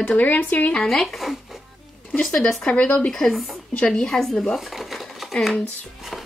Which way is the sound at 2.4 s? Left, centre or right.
Centre.